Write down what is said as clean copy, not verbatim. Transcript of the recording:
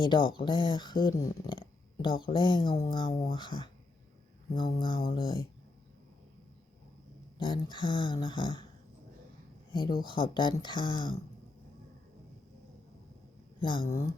ดอกแร่ขึ้นเนี่ยดอกแร่เงาเงาอะค่ะ เงาเงาเลย ด้านข้างนะคะ ให้ดูขอบด้านข้าง หลัง